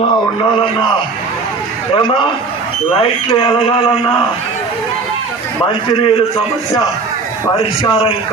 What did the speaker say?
ఉండాలన్నా, ఏమా లైట్లు ఎలగాలన్నా, మంచినీరు సమస్య పరిష్కారం.